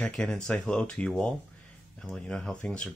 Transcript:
Check in and say hello to you all and let you know how things are.